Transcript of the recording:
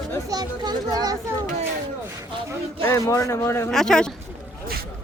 এই মরে না, মরে না। আচ্ছা।